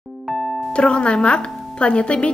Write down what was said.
Тұрғын аймақ планета.